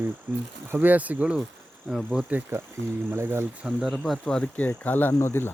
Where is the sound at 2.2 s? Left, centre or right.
Right.